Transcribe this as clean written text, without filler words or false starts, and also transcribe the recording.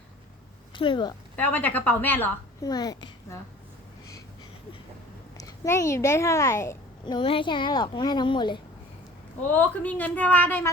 ไม่บอก ไปเอามาจากกระเป๋าแม่เหรอ ไม่ เหรอ แม่หยิบได้เท่าไหร่ หนูไม่ให้แค่นั้นหรอกไม่ให้ทั้งหมดเลย โอ้คือมีเงินแค่ว่าได้มา